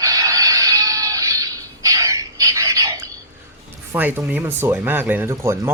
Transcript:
ไฟตรงนี้มันสวยมากเลยนะทุกคน